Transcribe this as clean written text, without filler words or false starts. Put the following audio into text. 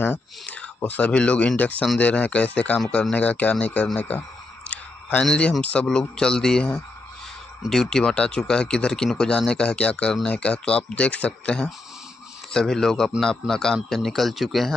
हैं। वो सभी लोग इंडक्शन दे रहे हैं कैसे काम करने का, क्या नहीं करने का। फाइनली हम सब लोग चल दिए हैं। ड्यूटी बटा चुका है, किधर किन को जाने का है, क्या करने का है। तो आप देख सकते हैं सभी लोग अपना अपना काम पे निकल चुके हैं।